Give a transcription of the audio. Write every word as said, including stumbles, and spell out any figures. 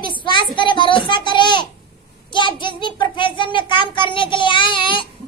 विश्वास करें, भरोसा करें कि आप जिस भी प्रोफेशन में काम करने के लिए आए हैं।